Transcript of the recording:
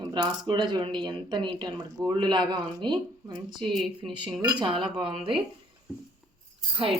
Brass కూడా చూడండి ఎంత నీట్ అనమాట, గోల్డ్ లాగా ఉంది. మంచి ఫినిషింగ్, చాలా బాగుంది. హై.